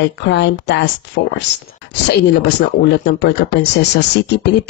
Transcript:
Crime Task Force. Sa inilabas na ulat ng Puerto Princesa City Philippines.